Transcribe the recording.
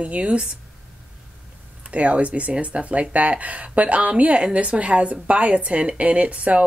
Use. They always be saying stuff like that. But yeah, and this one has biotin in it. So